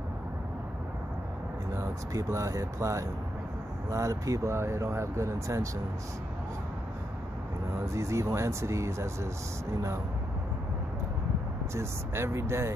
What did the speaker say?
You know, it's people out here plotting. A lot of people out here don't have good intentions. You know, there's these evil entities that's just, you know, just every day.